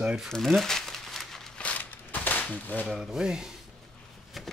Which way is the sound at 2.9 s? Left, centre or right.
Centre.